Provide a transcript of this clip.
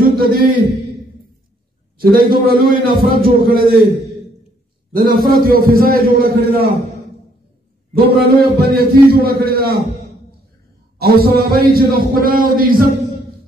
د دې چې دوی دومره لوی نفرت جوړ کړی دی، د نفرت یو فضا یې جوړه کړې ده، دومره لویه بدنیتي جوړه کړې ده، او صوابۍ چې د ښکلا او د عزت.